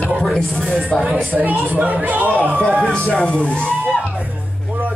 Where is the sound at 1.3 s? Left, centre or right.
Right.